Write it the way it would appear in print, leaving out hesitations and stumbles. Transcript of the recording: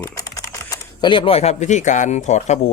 ก็เรียบร้อยครับ วิธีการถอดคาบู